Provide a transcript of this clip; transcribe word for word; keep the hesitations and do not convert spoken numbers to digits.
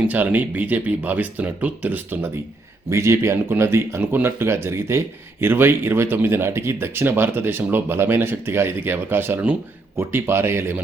చాలని బీజేపీ భావిస్తున్నట్టు తెలుస్తున్నది. బీజేపీ అనుకున్నది అనుకున్నట్టుగా జరిగితే ఇరవై ఇరవై తొమ్మిది నాటికి దక్షిణ భారతదేశంలో బలమైన శక్తిగా ఎదిగే అవకాశాలను కొట్టిపారేయలేమని.